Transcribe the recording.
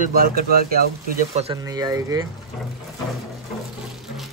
बाल कटवा के आओ, तुझे पसंद नहीं आएंगे।